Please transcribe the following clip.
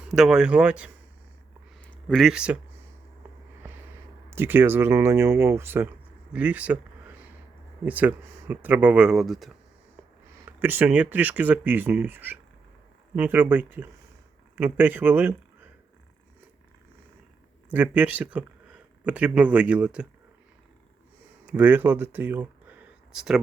Давай гладь. Влігся. Тільки я звернув на нього увагу, все. Влігся. І це треба вигладити. Персюнь, я трішки запізнююсь вже. Мені треба йти. Ну, 5 хвилин для персика потрібно виділити. Вигладити його. Це треба.